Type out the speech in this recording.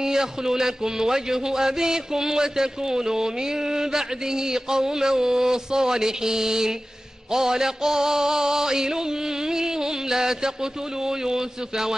يخل لكم وجه أبيكم وتكونوا من بعده قوما صالحين. قال قائل منهم لا تقتلوا يوسف.